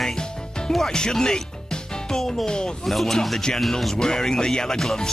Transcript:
Why shouldn't he? No wonder the general's wearing the yellow gloves.